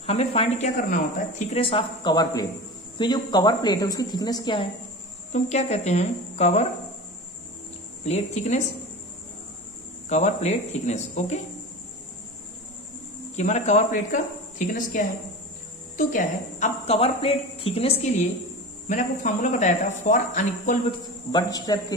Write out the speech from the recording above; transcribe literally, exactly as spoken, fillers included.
हमें फाइंड क्या करना होता है, thickness of cover plate. तो ये जो कवर प्लेट है उसकी थिकनेस क्या है, तो हम क्या कहते हैं, cover plate thickness, cover plate thickness, okay, कि हमारा कवर प्लेट का थिकनेस क्या है। तो क्या है, अब cover plate thickness के लिए मैंने आपको फार्मूला बताया था for unequal width butt strap के।